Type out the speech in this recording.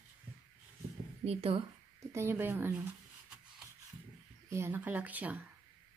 Dito. Kita niyo ba yung ano? Ayan, nakalock siya.